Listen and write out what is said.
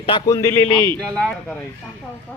टाकून दिलेली. आपल्याला करायची.